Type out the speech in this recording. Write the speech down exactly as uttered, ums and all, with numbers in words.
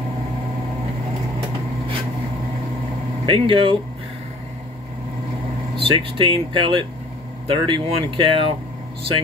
Bingo! sixteen pellet, thirty-one cal, single.